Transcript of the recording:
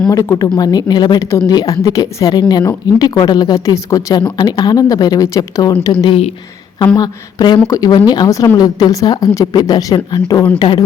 ఉమ్మడి కుటుంబాన్ని నిలబెడుతుంది. అందుకే శరణ్యను ఇంటి కోడలుగా తీసుకొచ్చాను అని ఆనంద భైరవి చెప్తూ ఉంటుంది. అమ్మ, ప్రేమకు ఇవన్నీ అవసరం లేదు తెలుసా అని చెప్పి దర్శన్ అంటూ ఉంటాడు.